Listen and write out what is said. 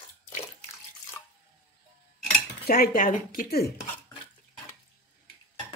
Chai ta kiti.